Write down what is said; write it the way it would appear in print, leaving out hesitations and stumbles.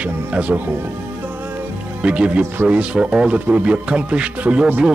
As a whole. We give you praise for all that will be accomplished for your glory.